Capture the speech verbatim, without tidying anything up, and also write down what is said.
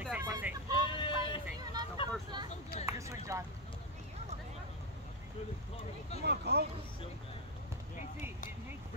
Six eight, six eight. Six eight. No, first one. Good swing, John. Come on, Coach. Casey, it makes.